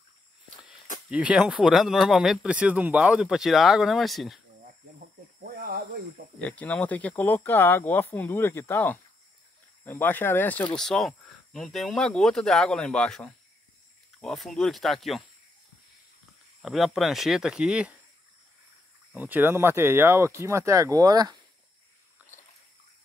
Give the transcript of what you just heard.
E viemos furando, normalmente precisa de um balde para tirar água, né, Marcílio? É, aqui nós vamos ter que pôr a água aí. E aqui nós vamos ter que colocar água, ó a fundura que tá, ó. Lá embaixo é a aresta do sol, não tem uma gota de água lá embaixo, ó. Ó a fundura que tá aqui, ó. Abri uma prancheta aqui. Estamos tirando o material aqui, mas até agora.